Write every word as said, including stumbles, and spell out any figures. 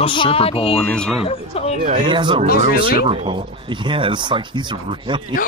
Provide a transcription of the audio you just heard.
Stripper pole in his room. Yeah, he has a real Really? Stripper pole. Yeah, it's like he's really.